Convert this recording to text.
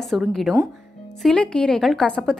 சுருங்கிடும். சில கீரைகள் கசப்பு.